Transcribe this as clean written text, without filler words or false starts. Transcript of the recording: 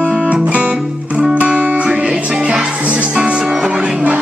Creates a caste system supporting.